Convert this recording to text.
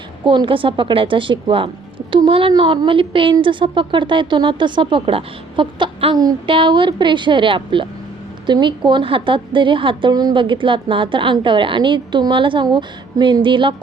कोण कसा पकडायचा शिकवा. तुम्हाला नॉर्मली पेन जसा पकडता येतो ना तसा पकडा, फक्त अंगठ्यावर प्रेशर आहे आपलं. तुम्ही कोण हातात जरी हाताळून बघितलात ना तर अंगठ्यावर आहे. आणि तुम्हाला सांगू, मेहंदीला.